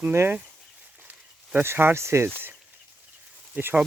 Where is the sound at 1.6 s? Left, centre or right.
Right.